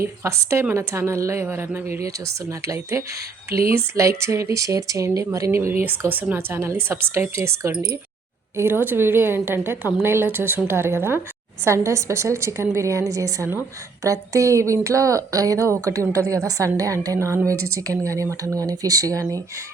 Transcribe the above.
First time మన ఛానల్లో ఎవరన్నా వీడియో చూస్తున్నట్లయితే ప్లీజ్ లైక్ చేయండి, షేర్ చేయండి. మరిన్ని వీడియోస్ కోసం నా ఛానల్ని సబ్స్క్రైబ్ చేసుకోండి. ఈరోజు వీడియో ఏంటంటే, తమ్నైల్లో చూసుంటారు కదా, Sunday special chicken biryani చేశాను. ప్రతి ఇంట్లో ఏదో ఒకటి ఉంటుంది కదా సండే అంటే, non veg chicken కానీ, మటన్ కానీ, ఫిష్ కానీ.